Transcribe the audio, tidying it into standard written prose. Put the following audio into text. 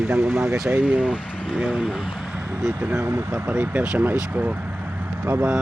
Magandang umaga sa inyo. Ngayon, dito na ako magpaparepair sa mais ko. Bye-bye.